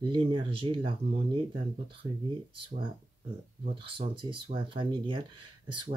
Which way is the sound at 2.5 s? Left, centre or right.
Right.